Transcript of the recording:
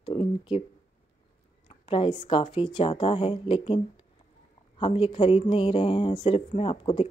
तो इनकी प्राइस काफ़ी ज़्यादा है, लेकिन हम ये ख़रीद नहीं रहे हैं, सिर्फ मैं आपको।